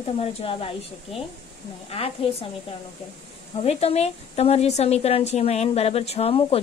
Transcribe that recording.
તમારો જવાબ આવી શકે નહીં. આ થયો સમીકરણ ઉકેલ. હવે તમે તમારું જે સમીકરણ છે એમાં એન બરાબર 6 મૂકો.